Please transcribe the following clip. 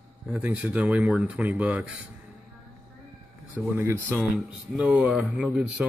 That thing should have done way more than 20 bucks. Guess it wasn't a good sewn. No good sewn.